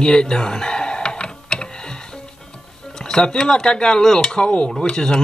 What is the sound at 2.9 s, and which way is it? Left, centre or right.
Speech, centre.